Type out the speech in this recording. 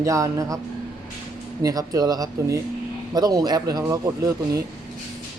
ญาณนะครับ เนี่ยครับเจอแล้วครับตัวนี้ไม่ต้องลงแอปเลยครับเรากดเลือกตัวนี้